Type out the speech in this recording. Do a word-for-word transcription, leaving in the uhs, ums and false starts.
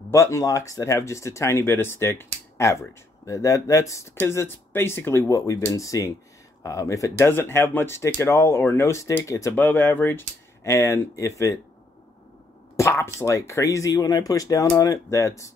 Button locks that have just a tiny bit of stick, average. That, that that's 'cause it's basically what we've been seeing. Um, if it doesn't have much stick at all or no stick, it's above average. And if it pops like crazy when I push down on it, that's